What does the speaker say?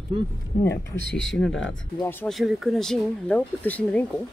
Ja, precies, inderdaad. Ja, zoals jullie kunnen zien, loop ik dus in de winkel.